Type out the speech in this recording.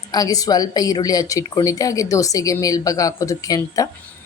ಹಾಗೆ ಸ್ವಲ್ಪ ಈರುಳ್ಳಿ ಹಚ್ಚಿಟ್ಕೊಂಡಿದ್ದೆ, ಹಾಗೆ ದೋಸೆಗೆ ಮೇಲ್ಭಾಗ ಹಾಕೋದಕ್ಕೆ ಅಂತ.